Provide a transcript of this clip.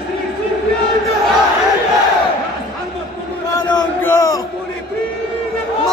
مالونغو.